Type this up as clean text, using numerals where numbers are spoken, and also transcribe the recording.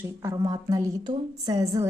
Аромат на літо — це зелений.